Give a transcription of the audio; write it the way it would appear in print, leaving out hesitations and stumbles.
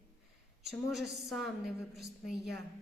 Чи, може, сам невипростний я?